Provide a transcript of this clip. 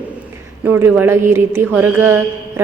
ನೋಡ್ರಿ ಒಳಗೆ ಈ ರೀತಿ ಹೊರಗೆ.